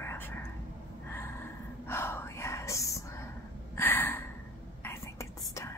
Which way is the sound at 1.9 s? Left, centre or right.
Centre.